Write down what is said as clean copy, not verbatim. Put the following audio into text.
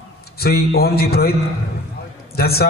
श्री ओम जी पुरोहित जज साहब।